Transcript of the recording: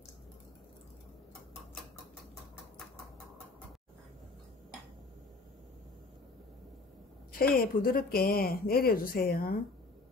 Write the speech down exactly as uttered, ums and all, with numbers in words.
체에 부드럽게 내려주세요.